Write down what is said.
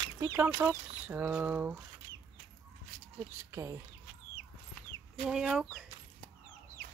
Die kant op. Zo. Hupsakee. Jij ook.